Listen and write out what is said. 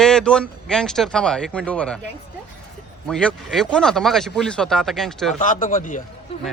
हे दोन गँगस्टर, थांबा एक मिनिट उभा राहा. मग हे कोण होता? मगाशी पोलीस होता, आता गँगस्टर. आता आतंकवादी आहे. नाही.